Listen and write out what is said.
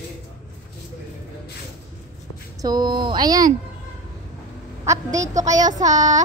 So, ayan. Update ko kayo sa